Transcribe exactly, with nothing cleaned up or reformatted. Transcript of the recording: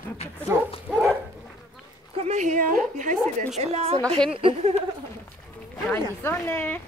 So. Komm mal her. Wie heißt sie denn? Ella? So nach hinten. Da in die Sonne.